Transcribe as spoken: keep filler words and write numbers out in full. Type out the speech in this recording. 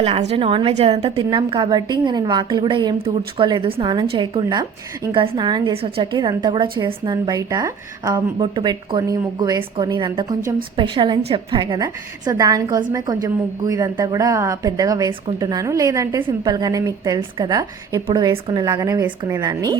Last day non veg అదంతా తిన్నాం కాబట్టి ఇంకా నేను వాకిలు కూడా ఏం తూడ్చుకోలేదు స్నానం చేయకుండా. ఇంకా స్నానం చేసి వచ్చాక ఇదంతా కూడా చేస్తున్నాను బయట. బొట్టు పెట్టుకొని ముగ్గు వేసుకొని ఇదంతా కొంచెం స్పెషల్ అని చెప్పా కదా, సో దానికోసమే కొంచెం ముగ్గు ఇదంతా కూడా పెద్దగా వేసుకుంటున్నాను. లేదంటే సింపుల్గానే మీకు తెలుసు కదా, ఎప్పుడు వేసుకునేలాగానే వేసుకునేదాన్ని.